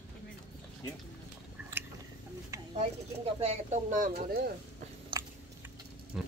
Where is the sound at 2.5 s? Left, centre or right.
Centre.